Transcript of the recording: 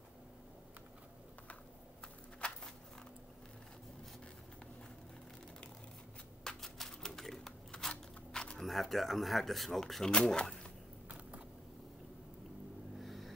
Okay. I'm gonna have to smoke some more.